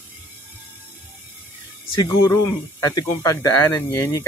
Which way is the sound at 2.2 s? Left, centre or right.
Left.